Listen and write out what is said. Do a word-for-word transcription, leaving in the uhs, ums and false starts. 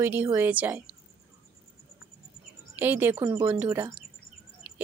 তৈরি হয়ে যায়। এই দেখুন বন্ধুরা।